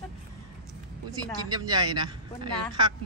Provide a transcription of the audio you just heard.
ผู้สิกินยำใหญ่นะ คุณนะ ไอ้คัก